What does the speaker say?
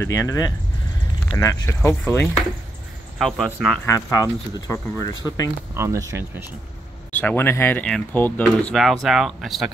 To the end of it, and that should hopefully help us not have problems with the torque converter slipping on this transmission. So I went ahead and pulled those valves out. I stuck